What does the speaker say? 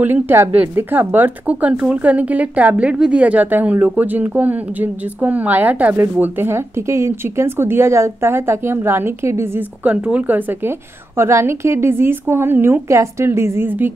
Controlling tablet, देखा birth को control करने के लिए टैबलेट भी दिया जाता है उन लोगों को जिसको हम माया टैबलेट बोलते हैं, ठीक है। ये चिकन्स को दिया जाता है ताकि हम रानीखेत डिजीज़ को कंट्रोल कर सकें, और रानीखेत डिजीज़ को हम new castle disease भी।